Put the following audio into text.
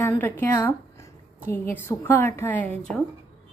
ध्यान रखें आप कि ये सूखा आटा है जो।